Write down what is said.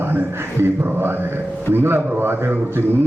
ഈ പ്രവാചകൻ. നിങ്ങളാ പ്രവാചകനെ കുറിച്ച്.